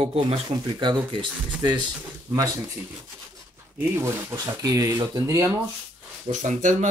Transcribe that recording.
Poco más complicado que este. Este es más sencillo. Y bueno, pues aquí lo tendríamos. Los fantasmas.